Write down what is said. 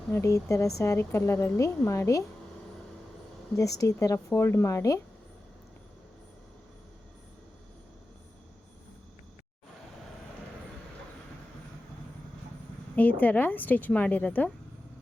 ನೋಡಿ, ಈ ಥರ ಸ್ಯಾರಿ ಕಲರಲ್ಲಿ ಮಾಡಿ ಜಸ್ಟ್ ಈ ಥರ ಫೋಲ್ಡ್ ಮಾಡಿ. ಈ ಥರ ಸ್ಟಿಚ್ ಮಾಡಿರೋದು.